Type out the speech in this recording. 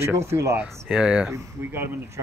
We go through lots. Yeah. We got them in the truck.